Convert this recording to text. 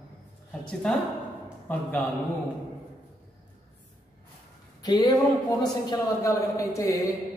ఖచ్చిత వర్గాలు. కేవలం పూర్ణ సంఖ్యల వర్గాలు కనుక అయితే.